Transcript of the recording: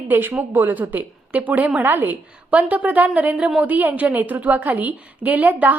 देशमुख बोलत होते. ते पुढे म्हणाले, पंतप्रधान नरेंद्र मोदी यांच्या नेतृत्वाखाली गेल्या 10